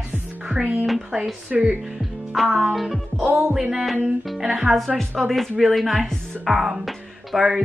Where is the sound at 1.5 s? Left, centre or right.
Right.